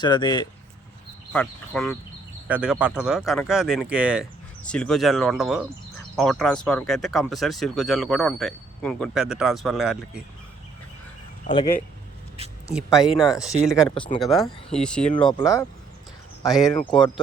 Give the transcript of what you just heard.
అది పెద్దగా పట్టదు కనుక దీనికి సిలికోజన్లు ఉండవు. పవర్ ట్రాన్స్ఫార్మర్కి అయితే కంపల్సరీ సిలికోజన్లు కూడా ఉంటాయి కొన్ని కొన్ని పెద్ద ట్రాన్స్ఫార్మర్ వాటికి. అలాగే ఈ పైన సీల్ కనిపిస్తుంది కదా, ఈ సీల్ లోపల ఐరన్ కోర్తో.